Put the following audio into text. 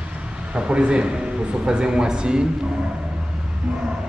Então, por exemplo, posso fazer um assim.